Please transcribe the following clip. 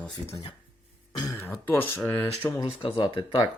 Освітлення. Отож, що можу сказати? Так,